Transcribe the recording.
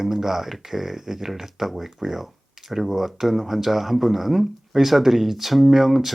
있는가 이렇게 얘기를 했다고 했고요. 그리고 어떤 환자 한 분은 의사들이 2,000명